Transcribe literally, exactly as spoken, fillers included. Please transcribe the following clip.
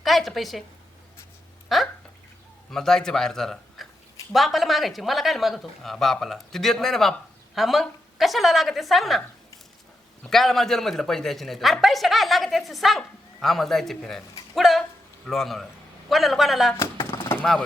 कायचे पैसे? हा. मला जायचं बाहेर जरा. बापाला मागायचे, मला काय मागतो? हा, बापाला ते देत नाही ना बाप. हा, मग कशाला लागत आहे सांग ना. मग काय मला जन्म दिला, पैसे द्यायचे नाही तर? अरे पैसे काय लागत आहे सांग. आम्हाला जायचे फिरायला. कुठं? लोणावळ्याला. कोणाला कोणाला? ते महाबळेश्वर.